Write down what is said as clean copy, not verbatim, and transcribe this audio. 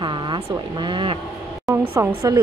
สวยมากทอง2 สลึง